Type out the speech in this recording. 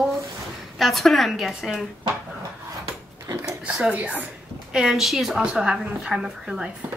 That's what I'm guessing. So yeah. And she's also having the time of her life.